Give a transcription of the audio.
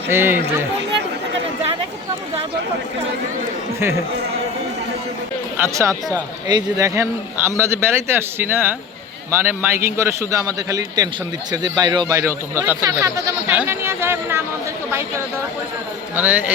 এই যে আচ্ছা আচ্ছা, এই যে দেখেন আমরা যে বেড়াইতে আসছি না, মানে মাইকিং করে শুধু আমাদের খালি টেনশন দিচ্ছে যে বাইরেও বাইরেও তোমরা তাড়াতাড়ি বাইরেও। হ্যাঁ? মানে।